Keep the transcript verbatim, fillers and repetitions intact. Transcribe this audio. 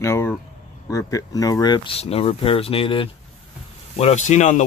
No rip, no rips, no repairs needed. What I've seen on the